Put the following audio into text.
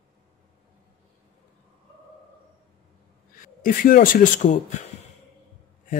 If your oscilloscope